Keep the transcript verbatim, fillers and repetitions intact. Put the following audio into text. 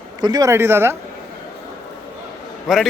कोणती व्हरायटी दादा? व्हरायटी?